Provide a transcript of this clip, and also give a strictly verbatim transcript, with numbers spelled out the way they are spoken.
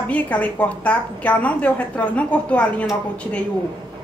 Sabia que ela ia cortar, porque ela não deu retro, não cortou a linha na hora que eu tirei o...